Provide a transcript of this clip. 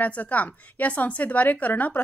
काम या संस्थेद्वारे करणं.